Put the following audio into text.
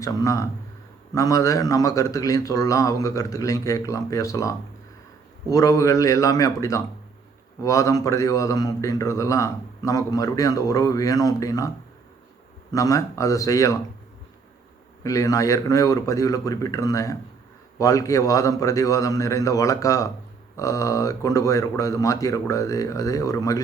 நினச்சோம்னா நம்ம அதை நம்ம கருத்துக்களையும் சொல்லலாம், அவங்க கருத்துக்களையும் கேட்கலாம், பேசலாம். உறவுகள் எல்லாமே அப்படி தான். வாதம் பிரதிவாதம் அப்படின்றதெல்லாம் நமக்கு மறுபடியும் அந்த உறவு வேணும் அப்படின்னா நம்ம அதை செய்யலாம். இல்லையா? நான் ஏற்கனவே ஒரு பதிவில் குறிப்பிட்டிருந்தேன், வாழ்க்கையை வாதம் பிரதிவாதம் நிறைந்த வழக்காக கொண்டு போயிடக்கூடாது, மாற்றிடக்கூடாது. அது ஒரு மகிழ்ச்சி.